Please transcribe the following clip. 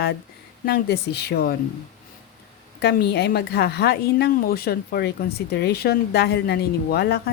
Ng desisyon. Kami ay maghahain ng motion for reconsideration dahil naniniwala kami.